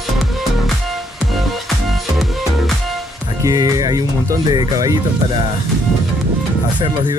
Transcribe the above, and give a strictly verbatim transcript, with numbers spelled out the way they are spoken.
Aquí hay un montón de caballitos para hacerlos divertir.